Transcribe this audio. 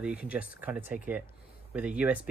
You can just kind of take it with a USB.